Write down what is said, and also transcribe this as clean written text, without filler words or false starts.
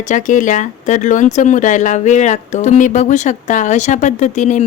केल्या तर लोणचं मुरायला वेळ लागतो. तुम्ही बघू शकता, अशा पद्धतीने.